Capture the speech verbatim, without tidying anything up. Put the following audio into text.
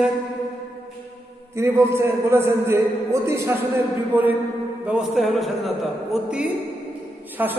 তিনি বলছেন বলেছেন যে অতি শাসনের বিপরীত ব্যবস্থা হলো স্বাধীনতা। অতি শাসন।